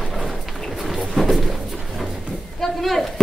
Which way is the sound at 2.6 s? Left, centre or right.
Centre.